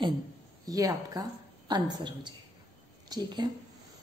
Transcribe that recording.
ये आपका आंसर हो जाएगा, ठीक है।